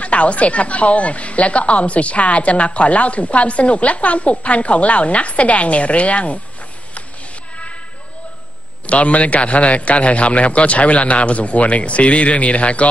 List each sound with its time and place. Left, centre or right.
0.0 s a woman's voice: left
8.8 s a woman's voice: left